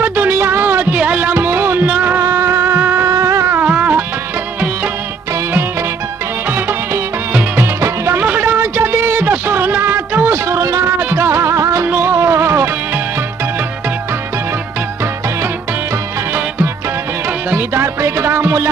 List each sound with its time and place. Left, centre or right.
0.0 s music: right
2.2 s music: right
3.1 s music: right
3.6 s music: centre
7.5 s music: right
8.2 s a sound: right
11.0 s music: right
16.3 s music: right